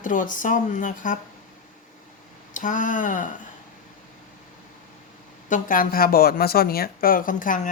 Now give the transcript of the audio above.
ตรวจซ่อมนะครับ ถ้า ต้องการพาบอร์ดมาซ่อมอย่างเงี้ยก็ค่อนข้าง